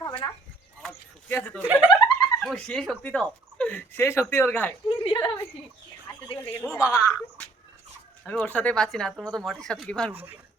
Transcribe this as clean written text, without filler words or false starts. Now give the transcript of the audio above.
হবে না। আমার শক্তি আছে তোর গায়ে। ও সে শক্তি তো, সে শক্তি ওর গায়ে। ও বাবা, আমি ওর সাথে পাচ্ছি না, তোর মতো মটের সাথে কি পারবো?